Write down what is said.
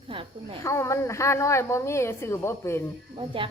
ค่ะคุณแม่ เฮามันห้าน้อยบ่มีซื้อบ่เป็น บ่จัก